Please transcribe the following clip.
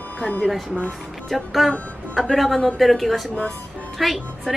感じがします。若干脂が乗ってる気がします。はい、それ。